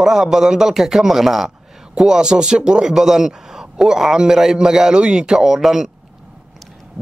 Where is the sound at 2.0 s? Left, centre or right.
Centre.